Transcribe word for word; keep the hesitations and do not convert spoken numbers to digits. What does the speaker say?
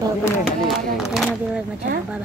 And I hope you like my channel. Bye bye.